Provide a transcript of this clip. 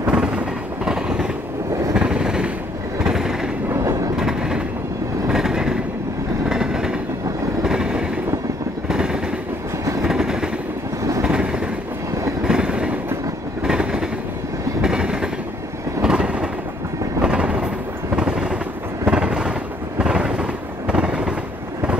(no speech)